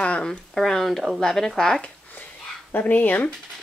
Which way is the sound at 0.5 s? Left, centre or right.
Centre.